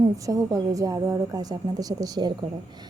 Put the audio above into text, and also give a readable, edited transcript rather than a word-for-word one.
উৎসাহ পাবে যে আরও আরও কাজ আপনাদের সাথে শেয়ার করার।